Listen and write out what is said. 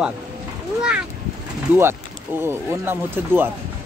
দুয়াত। ওর নাম হচ্ছে দুয়াত।